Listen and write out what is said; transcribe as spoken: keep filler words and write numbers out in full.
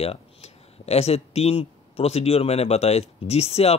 ऐसे तीन प्रोसीड्योर मैंने बताए जिससे आप।